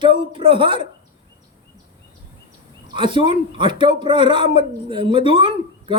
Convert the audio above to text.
प्रहर असून अष्टौ प्रहरामधून.